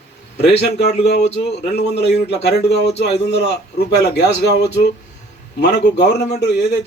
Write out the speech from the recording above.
Ration కార్డులు కావచ్చు, 200 యూనిట్ల కరెంటు కావచ్చు, 500 రూపాయల గ్యాస్ కావచ్చు, మనకు గవర్నమెంట్ ఏదైతే.